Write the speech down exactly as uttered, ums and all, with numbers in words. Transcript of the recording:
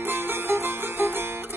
(no speech)